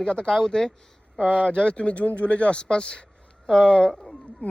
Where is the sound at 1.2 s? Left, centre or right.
Left.